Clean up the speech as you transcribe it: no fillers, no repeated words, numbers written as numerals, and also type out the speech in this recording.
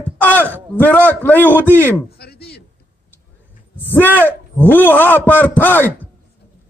אך ורק ליהודים. זהו האפרטהייד.